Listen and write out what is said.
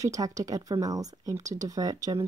Tactic at Fromelles aimed to divert German